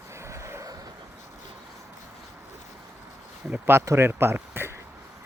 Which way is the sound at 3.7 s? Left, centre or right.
Right.